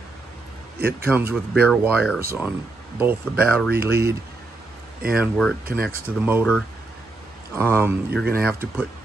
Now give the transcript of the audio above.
It comes with bare wires on both the battery lead and where it connects to the motor. You're going to have to put